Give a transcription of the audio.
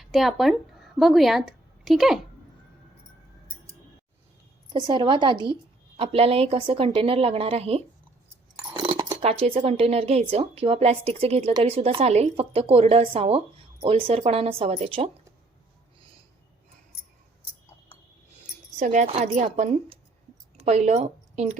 ते आपण बघूयात. ठीक आहे. तर सर्वात आधी आपल्याला एक असं कंटेनर लागणार आहे. काचेचं कंटेनर घ्यायचं किंवा प्लॅस्टिकचं घेतलं तरीसुद्धा चालेल, फक्त कोरडं असावं, ओलसरपणा नसावा त्याच्यात. सगळ्यात आधी आपण पहिलं.